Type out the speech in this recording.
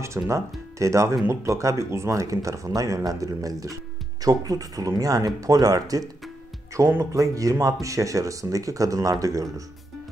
Açtığından tedavi mutlaka bir uzman hekim tarafından yönlendirilmelidir. Çoklu tutulum yani poliartrit çoğunlukla 20-60 yaş arasındaki kadınlarda görülür.